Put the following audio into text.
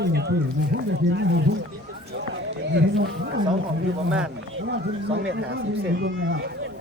เสาห้องอยู่ประมาณ2เมตร50เซน